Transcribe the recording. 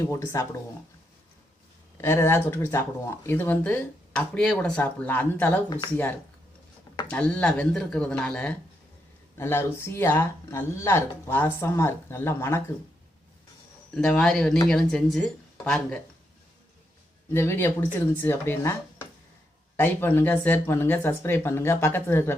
போட்டு சாப்பிடுவோம், வேறு ஏதாவது தொட்டுக்கிட்டு சாப்பிடுவோம். இது வந்து அப்படியே கூட சாப்பிட்லாம். அந்த அளவுக்கு ருசியாக இருக்குது. நல்லா வெந்திருக்கிறதுனால நல்லா ருசியாக நல்லா இருக்கும், வாசமாக இருக்குது, நல்லா மணக்குது. இந்த மாதிரி நீங்களும் செஞ்சு பாருங்கள். இந்த வீடியோ பிடிச்சிருந்துச்சு அப்படின்னா லைக் பண்ணுங்கள், ஷேர் பண்ணுங்கள், சப்ஸ்கிரைப் பண்ணுங்கள். பக்கத்தில் இருக்கிற